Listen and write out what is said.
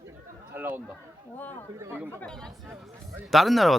잘 나온다. 다른 나라.